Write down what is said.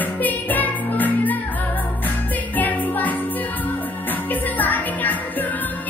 Be careful who you love, be careful what you do. 'Cause your life becomes true.